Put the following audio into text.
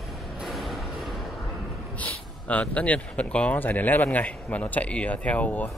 Tất nhiên vẫn có dải đèn led ban ngày mà nó chạy theo.